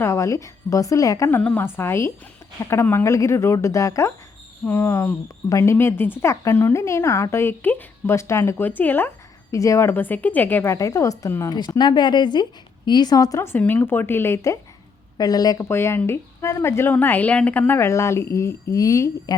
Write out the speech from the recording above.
రావాలి. బస్సు లేక నన్ను మా సాయి అక్కడ మంగళగిరి రోడ్డు దాకా బండి మీద దించితే అక్కడ నుండి నేను ఆటో ఎక్కి బస్ స్టాండ్కి వచ్చి ఇలా విజయవాడ బస్సు ఎక్కి జగ్గయ్యపేట అయితే వస్తున్నాను. కృష్ణా బ్యారేజీ ఈ సంవత్సరం స్విమ్మింగ్ పోటీలు అయితే వెళ్ళలేకపోయా అండి. అది మధ్యలో ఉన్న ఐలాండ్ కన్నా వెళ్ళాలి. ఈ.